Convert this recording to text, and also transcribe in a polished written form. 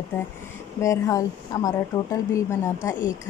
है। बहरहाल हमारा टोटल बिल बना था एक।